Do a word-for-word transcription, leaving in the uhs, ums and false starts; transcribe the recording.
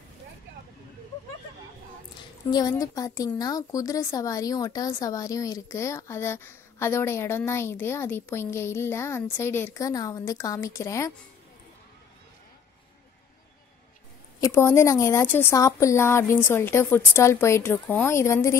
இங்கே வந்து பார்த்திங்கன்னா குதிரை சவாரியும் ஒட்டக சவாரியும் இருக்குது. அதை அதோட இடம் தான் இது. அது இப்போ இங்கே இல்லை, அந்த சைடு இருக்குது. நான் வந்து காமிக்கிறேன். இப்போ வந்து நாங்கள் ஏதாச்சும் சாப்பிட்லாம் அப்படின்னு சொல்லிட்டு ஃபுட் ஸ்டால் போயிட்டுருக்கோம். இது வந்து.